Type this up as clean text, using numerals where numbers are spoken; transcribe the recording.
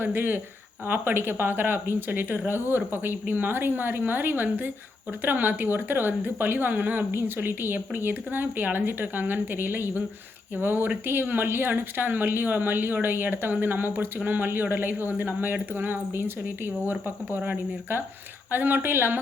வந்து ஆப்படிக்க பார்க்குறா அப்படின்னு சொல்லிட்டு ரகு ஒரு பக்கம் இப்படி மாறி மாறி மாறி வந்து ஒருத்தரை மாற்றி ஒருத்தரை வந்து பழி வாங்கணும் அப்படின்னு சொல்லிட்டு எப்படி எதுக்கு தான் இப்படி அலைஞ்சிட்டு இருக்காங்கன்னு தெரியல. இவ ஒருத்தி மல்லியை அனுப்பிச்சிட்டா அந்த மல்லியோட இடத்த வந்து நம்ம பிடிச்சிக்கணும், மல்லியோட லைஃப்பை வந்து நம்ம எடுத்துக்கணும் அப்படின்னு சொல்லிட்டு இவ ஒரு பக்கம் போராடின்னு இருக்கா. அது மட்டும் இல்லாமல்.